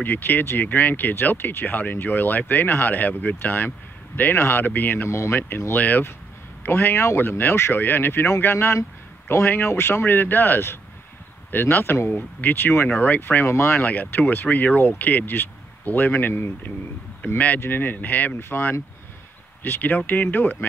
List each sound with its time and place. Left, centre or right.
0.0 s speech: left
13.5 s speech: left
13.8 s speech: left
17.6 s speech: left